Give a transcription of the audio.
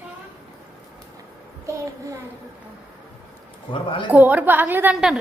కూర బాగాలేదు. కూర బాగలేదంటాను.